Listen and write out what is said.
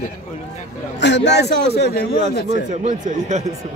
Mən sana söyləyim, Mınça, mınça.